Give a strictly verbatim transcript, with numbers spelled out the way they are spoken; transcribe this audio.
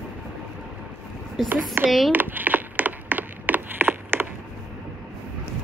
Is this same?